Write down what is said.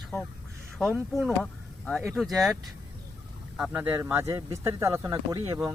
সম্পূর্ণ A to Z আপনাদের মাঝে বিস্তারিত আলোচনা করি এবং।